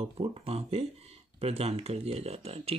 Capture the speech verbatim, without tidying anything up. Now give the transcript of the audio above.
Output वहाँ पे प्रदान कर दिया जाता है, ठीक।